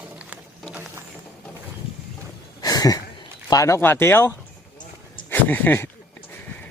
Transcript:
พานกมาเที่ยว